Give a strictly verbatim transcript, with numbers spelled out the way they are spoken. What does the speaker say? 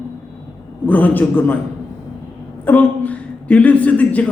গ্রহণযোগ্য নয়। এবং টিউলিপ সিদ্দিক যে।